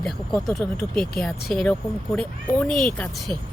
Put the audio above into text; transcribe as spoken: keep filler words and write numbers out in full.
দেখো কত টমেটো পেকে আছে, এরকম করে অনেক আছে।